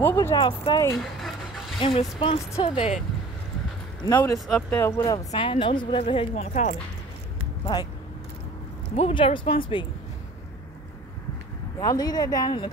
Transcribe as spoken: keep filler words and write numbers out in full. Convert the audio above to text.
What would y'all say in response to that notice up there, whatever, sign, notice, whatever the hell you wanna call it? Like, what would your response be? Y'all leave that down in the